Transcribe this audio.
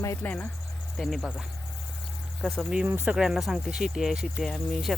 माहीत नाही ना त्यांनी बघा कसं मी सगळ्यांना सांगते, शेती आहे, शेती आहे. मी शेत.